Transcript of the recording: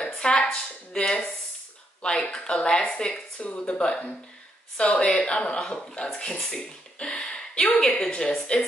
Attach this like elastic to the button. So it, I don't know, I hope you guys can see. You get the gist.